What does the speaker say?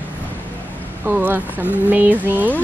Looks amazing.